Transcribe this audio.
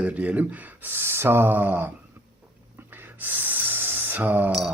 Diyelim. Sa. Sa.